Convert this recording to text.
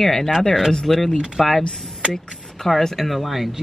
And now there is literally 5, 6 cars in the line.